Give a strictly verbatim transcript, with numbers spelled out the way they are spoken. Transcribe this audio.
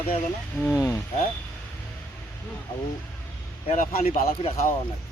দেয়া যায় না? হুম। হ্যাঁ, আর এরা পানি ভালো করে খাওয়া না।